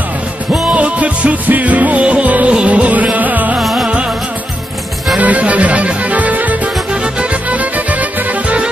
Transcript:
On te čuti mora. Ajmo Italija.